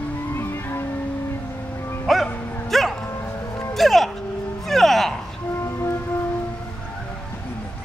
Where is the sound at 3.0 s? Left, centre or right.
Left.